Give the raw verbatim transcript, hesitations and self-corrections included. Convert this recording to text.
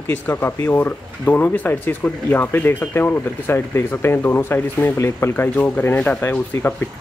इसका काफ़ी, और दोनों भी साइड से इसको यहाँ पे देख सकते हैं और उधर की साइड देख सकते हैं, दोनों साइड इसमें ब्लैक पलकाई जो ग्रेनाइट आता है उसी का।